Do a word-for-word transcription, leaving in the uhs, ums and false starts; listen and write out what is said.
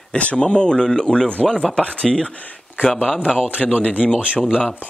Et ce moment où le, où le voile va partir, qu'Abraham va rentrer dans des dimensions de la